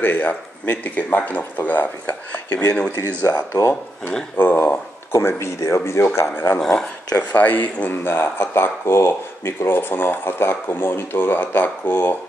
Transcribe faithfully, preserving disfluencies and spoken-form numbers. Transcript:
Metti che macchina fotografica che viene utilizzato Eh? uh, come video, videocamera, no? Cioè fai un attacco microfono, attacco monitor, attacco.